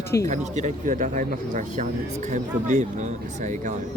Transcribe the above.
Kann ich direkt wieder da reinmachen? Sag ich, ja, ist kein Problem, ne? Ist ja egal.